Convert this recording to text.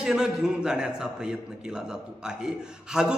दिशेनं घेऊन जाण्याचा प्रयत्न केला जातो आहे. हा जो